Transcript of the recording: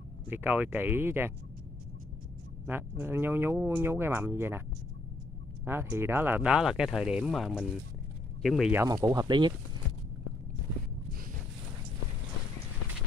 Đi coi kỹ cho. Đó, nhú nhú nhú cái mầm như vậy nè. Đó, thì đó là cái thời điểm mà mình chuẩn bị giở mầm củ hợp lý nhất.